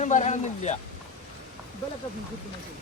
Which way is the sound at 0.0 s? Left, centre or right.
Centre.